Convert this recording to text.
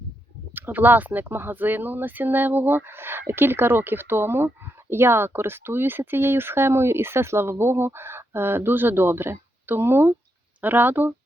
власник магазину насінневого кілька років тому. Я користуюся цією схемою, і все, слава Богу, дуже добре. Тому радо.